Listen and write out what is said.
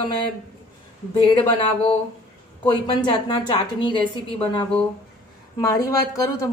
તમે ભેળ બનાવો, કોઈ પણ જાતના ચાટની રેસીપી બનાવો. મારી વાત કરું તો.